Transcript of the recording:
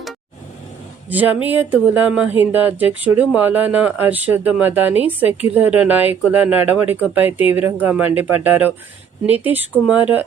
జమియత్ ఉలామా హింద్ అధ్యక్షుడు మౌలానా అర్షద్ మదానీ సెక్యులర్ నాయకుల నడవడికపై తీవ్రంగా మండిపడ్డారు. నితీష్ కుమార్,